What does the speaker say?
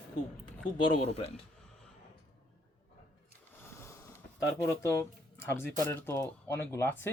খুব খুব বড় বড় ব্র্যান্ড। তারপরে তো হাফ জিপারের তো অনেকগুলো আছে।